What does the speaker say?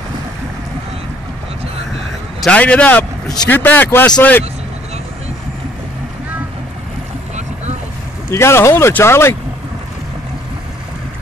Tighten it up. Scoot back, Wesley. You got to hold her, Charlie.